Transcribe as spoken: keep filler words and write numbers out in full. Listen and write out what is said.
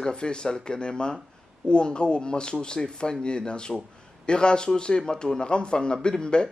Fe salkenema won xa won ma sose fanye nan so i xa sose mato naxan fanga birin bɛ.